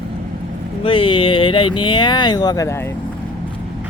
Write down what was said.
เฮ้ยได้เนี้ยว่าก็ได้